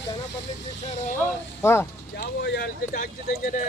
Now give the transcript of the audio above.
ಜನ ಬರ್ಲಿಕ್ಕೆ ಸರ್. ಹಾಂ. ಯಾವ ಎರಡು ಜೊತೆ ಹಾಕ್ತಿದ್ದಂಗೆನೆ.